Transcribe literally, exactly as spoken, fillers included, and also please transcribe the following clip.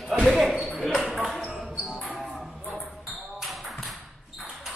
아, 네 개.